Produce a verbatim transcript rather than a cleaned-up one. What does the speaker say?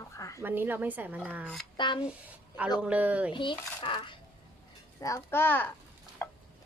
ค่ะ วันนี้เราไม่ใส่มะนาว ตาม เอาลงเลย พริกค่ะ แล้วก็